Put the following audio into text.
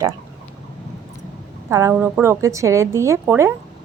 তাড়াহুড়ো করে ওকে ছেড়ে দিয়ে করে।